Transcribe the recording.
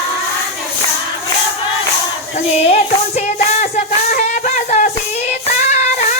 તુલસીદાસ કહે ભજો સીતારામ.